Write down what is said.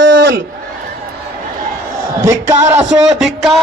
धिक्कार असो, धिक्कार.